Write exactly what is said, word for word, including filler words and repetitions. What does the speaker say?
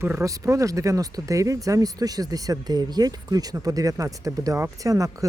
Розпродаж дев'яносто дев'ять замість сто шістдесят дев'ять, включно по дев'ятнадцяте буде акція на.